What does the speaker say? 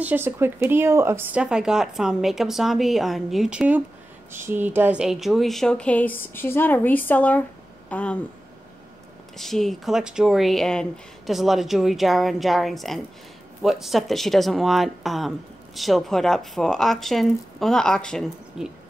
Is just a quick video of stuff I got from Makeup Zombie on YouTube. She does a jewelry showcase. She's not a reseller. She collects jewelry and does a lot of jewelry jar and jarrings, and what stuff that she doesn't want, she'll put up for auction. Well, not auction.